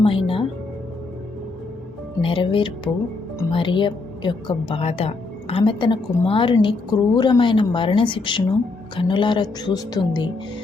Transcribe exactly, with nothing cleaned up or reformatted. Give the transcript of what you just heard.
నెరవేర్పు మరియ యొక్క బాధ. ఆమె తన కుమారుని క్రూరమైన మరణశిక్షను కన్నులారా చూస్తుంది.